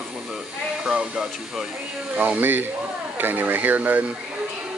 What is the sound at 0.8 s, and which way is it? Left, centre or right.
Speech, centre.